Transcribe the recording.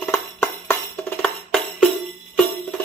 (no speech)